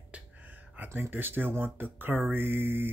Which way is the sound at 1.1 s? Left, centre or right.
Right.